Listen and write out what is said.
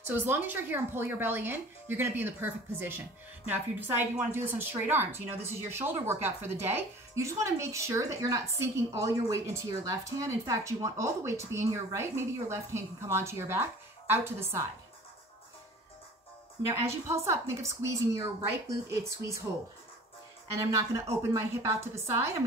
So as long as you're here and pull your belly in, you're going to be in the perfect position. Now, if you decide you want to do this on straight arms, you know this is your shoulder workout for the day. You just want to make sure that you're not sinking all your weight into your left hand. In fact, you want all the weight to be in your right. Maybe your left hand can come onto your back, out to the side. Now, as you pulse up, think of squeezing your right glute, it's squeeze, hold. And I'm not going to open my hip out to the side. I'm